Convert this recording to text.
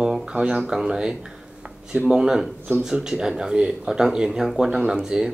ၶၢဝ်းယၢမ်းၵၢင်ၼႂ် 10 မူင်းၼၼ်ႉ ၸုမ်းသိုၵ်း TNLA ဢဝ်တင်းဢဵၼ်ႁႅင်းၵူၼ်းတင်းၼမ်သေ